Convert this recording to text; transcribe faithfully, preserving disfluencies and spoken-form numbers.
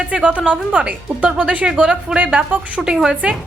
গত নভেম্বরে উত্তরপ্রদেশের গোরখপুরে ব্যাপক শুটিং হয়েছে।